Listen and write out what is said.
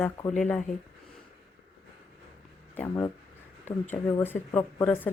दाखवलेलं आहे. त्यामुळं तुमच्या व्यवस्थित प्रॉपर असं.